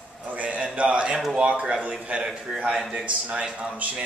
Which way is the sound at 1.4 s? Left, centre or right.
Right.